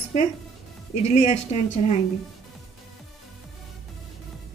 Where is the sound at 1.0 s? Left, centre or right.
Left.